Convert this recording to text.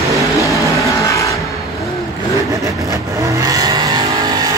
(no speech)